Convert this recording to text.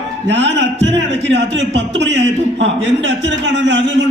ഞാൻ അച്ഛനെ ഇടയ്ക്ക് രാത്രി 10 മണിയായപ്പം എന്റെ അച്ഛനെ കാണാൻ ആഗ്രഹം കൊണ്ട്.